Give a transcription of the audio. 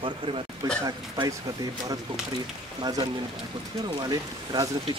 भर्खरै वैशाख 22 गते भरत पोखरीमा जन्मिनु भएको थियो र उहाँले राजनीतिक।